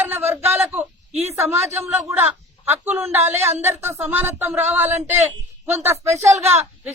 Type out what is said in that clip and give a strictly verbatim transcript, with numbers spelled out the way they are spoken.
వర్గాలకు ఈ సమాజంలో కూడా హక్కులు ఉండాలి, అందరితో సమానత్వం రావాలంటే కొంత స్పెషల్ గా.